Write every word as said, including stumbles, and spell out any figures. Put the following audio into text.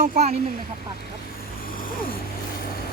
กว้างนิดนึงนะครับ ตัดครับ